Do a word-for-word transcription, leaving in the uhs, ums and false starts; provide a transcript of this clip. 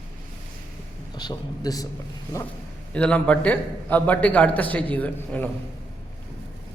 So this இதெல்லாம் பட்டு பட்டுக்கு அடுத்த ஸ்டேஜ் இது வேணும்.